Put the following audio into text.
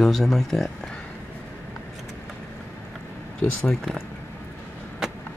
Goes in like that. Just like that.